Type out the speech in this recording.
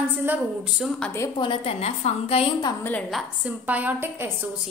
പ്ലാന്റ്സിലെ റൂട്ട്സും അതേപോലെ തന്നെ ഫംഗൈയും തമ്മിലുള്ള സിംബയോട്ടിക്.